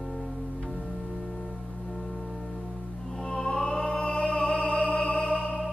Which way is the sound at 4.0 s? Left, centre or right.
Left.